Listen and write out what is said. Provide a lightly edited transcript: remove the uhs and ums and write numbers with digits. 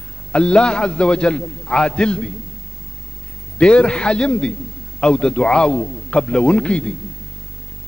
الله عز وجل عادل دی، ډېر حلیم دی او د دعاوو قبلونکی دی.